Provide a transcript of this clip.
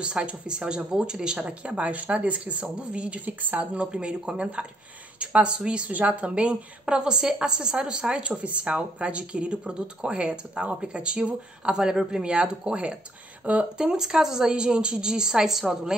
O site oficial já vou te deixar aqui abaixo na descrição do vídeo, fixado no primeiro comentário. Te passo isso já também para você acessar o site oficial para adquirir o produto correto, tá? O aplicativo avaliador premiado correto. Tem muitos casos aí, gente, de sites fraudulentos.